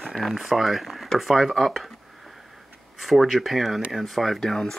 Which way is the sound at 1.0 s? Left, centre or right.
Centre.